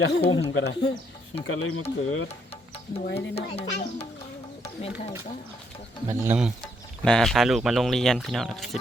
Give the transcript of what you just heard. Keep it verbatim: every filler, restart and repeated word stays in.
ยาคุมก็ได้ มันก็เลยมาเกิด หวยเลยเนาะนั่นเนาะ แม่นไทยปะ มันลง มาพาลูกมาโรงเรียนพี่น้องแล้วก็สิ